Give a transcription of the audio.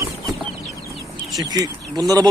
Çünkü bunlara